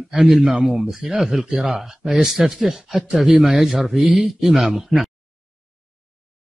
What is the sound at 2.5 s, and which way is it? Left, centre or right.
Speech, centre.